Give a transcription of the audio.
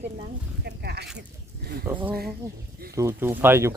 เป็นหนังกันกะ โอ้ย จูไฟอยู่